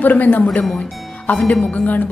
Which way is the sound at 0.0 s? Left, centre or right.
Left.